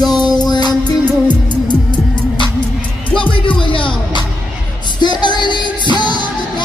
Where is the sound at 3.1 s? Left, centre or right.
Left.